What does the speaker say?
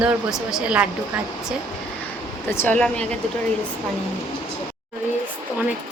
বসে বসে লাড্ডু খাচ্ছে। তো চলো আমি আগে দুটো রিলস বানিয়ে নিই। রিলস তো অনেক।